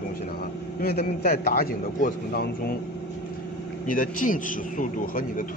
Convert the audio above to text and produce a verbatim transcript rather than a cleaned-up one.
东西呢？哈，因为咱们在打井的过程当中，你的进尺速度和你的退。